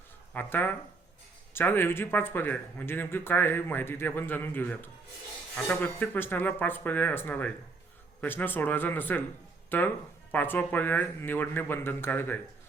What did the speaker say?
आता चार ऐवजी पाच पर्याय म्हणजे नेमकी काय आहे माहिती, ते आपण जाणून घेऊयात. आता प्रत्येक प्रश्नाला पाच पर्याय असणार आहे. प्रश्न सोडवायचा नसेल तर पाचवा पर्याय निवडणे बंधनकारक आहे.